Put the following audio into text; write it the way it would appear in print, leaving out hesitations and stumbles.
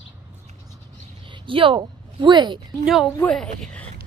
Yo, wait, no way.